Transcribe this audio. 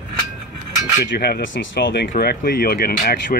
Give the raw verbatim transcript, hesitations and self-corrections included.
Should you have this installed incorrectly, you'll get an actuator.